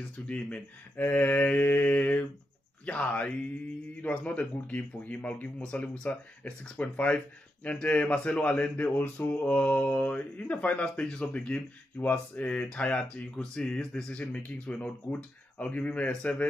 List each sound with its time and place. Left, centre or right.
0.9 s speech: left